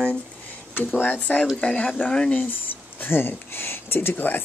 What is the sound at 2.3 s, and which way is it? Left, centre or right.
Speech, left.